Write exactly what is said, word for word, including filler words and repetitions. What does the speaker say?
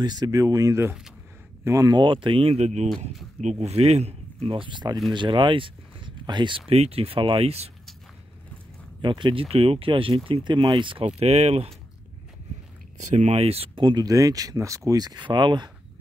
Recebeu ainda nenhuma nota ainda do, do governo, do nosso estado de Minas Gerais, a respeito em falar isso. Eu acredito eu que a gente tem que ter mais cautela, ser mais condudente nas coisas que fala.